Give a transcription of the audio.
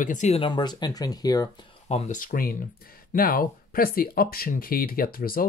We can see the numbers entering here on the screen. Now, press the Option key to get the result.